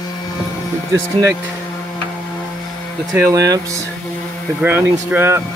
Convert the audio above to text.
We disconnect the tail lamps, the grounding strap.